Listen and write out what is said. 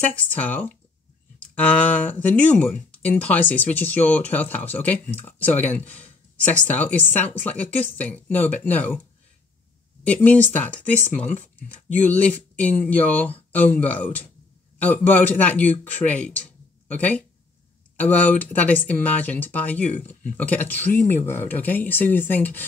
Sextile, the new moon in Pisces, which is your 12th house, okay? So again, sextile, it sounds like a good thing. No, but no. It means that this month you live in your own world, a world that you create, okay? A world that is imagined by you, okay? A dreamy world, okay? So you think,